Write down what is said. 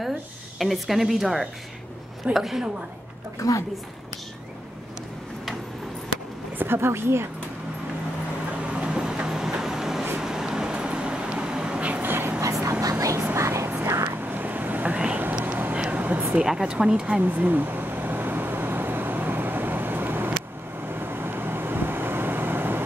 And it's gonna be dark. But you're gonna love it. Okay, come on. Is Popo here? I thought it was the police, but it's not. Okay. Let's see. I got 20 times zoom.